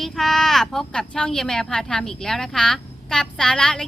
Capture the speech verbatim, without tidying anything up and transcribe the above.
ค่ะ พบกับช่องเยแมวพาทำอีกแล้วนะคะ กับสาระเ